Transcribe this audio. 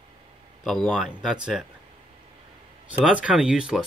The line, that's it. So that's kind of useless.